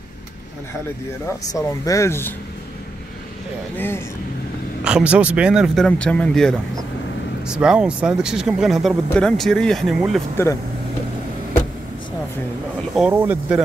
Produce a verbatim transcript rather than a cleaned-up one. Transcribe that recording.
الحالة ديالها صالون بيج، يعني خمسة وسبعين ألف درهم الثمن ديالها، سبعة ونص. أنا داكشي كنبغي نهضر بالدرهم تيريحني، مولف الدرهم صافي، الاورو ولا الدرهم.